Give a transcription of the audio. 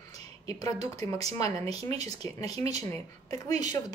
И продукты максимально нахимиченные, так вы еще.